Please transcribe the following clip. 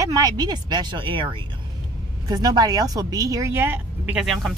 It might be the special area because nobody else will be here yet because they don't come.